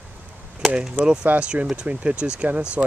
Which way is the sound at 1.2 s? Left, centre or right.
Right.